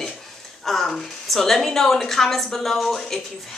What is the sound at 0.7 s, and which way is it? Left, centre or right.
A woman's voice, centre.